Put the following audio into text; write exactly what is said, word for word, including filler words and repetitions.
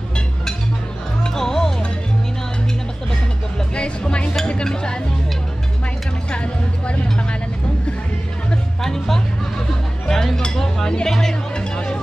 Oo, hindi na, hindi na basta-basta mag-vlog. Guys, kumain kasi kami sa ano. Kumain kami sa ano. Hindi ko alam ang pangalan nito. Kanin pa? Kanin pa po, kanin pa. Hindi, hindi.